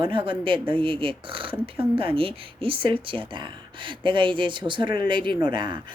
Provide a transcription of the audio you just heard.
원하건대 너희에게 큰 평강이 있을지어다. 내가 이제 조서를 내리노라.